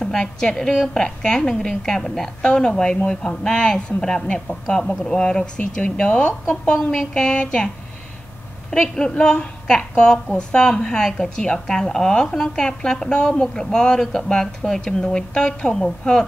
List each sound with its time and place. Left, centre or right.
0.0 s a woman's voice: centre